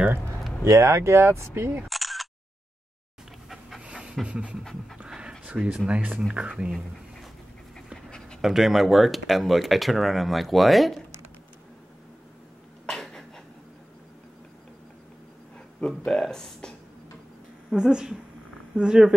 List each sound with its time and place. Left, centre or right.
0.7 s speech: right
1.9 s single-lens reflex camera: centre
3.8 s pant: centre
5.4 s a sound: centre
5.9 s speech: right
8.4 s speech: centre
12.8 s a sound: centre
16.1 s speech: centre
17.6 s speech: centre